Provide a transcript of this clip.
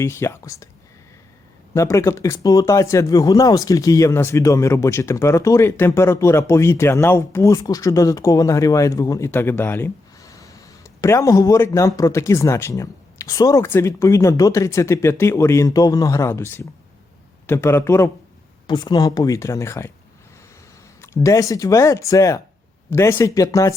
Якостей. Наприклад, експлуатація двигуна, оскільки є в нас відомі робочі температури, температура повітря на впуску, що додатково нагріває двигун і так далі. Прямо говорить нам про такі значення. 40 – це відповідно до 35 орієнтовно градусів. Температура впускного повітря нехай. 10В – це 10-15.